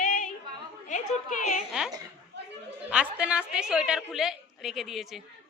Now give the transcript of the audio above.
এই চুটকে। হ্যাঁ, আস্তে না আস্তে সোয়েটার খুলে রেখে দিয়েছে।